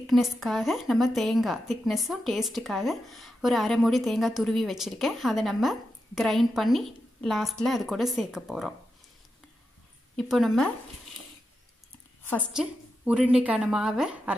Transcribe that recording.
திக்னஸ்க்காக நம்ம தேங்காய் திக்னஸும் டேஸ்ட்டுக்காக ஒரு அரை மூடி தேங்காய் துருவி வச்சுருக்கேன். அதை நம்ம கிரைண்ட் பண்ணி லாஸ்ட்டில் அது கூட சேர்க்க போகிறோம். இப்போ நம்ம ஃபஸ்ட்டு உருண்டைக்கான மாவை.